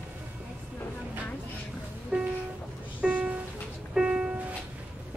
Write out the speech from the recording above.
That's not how my story goes.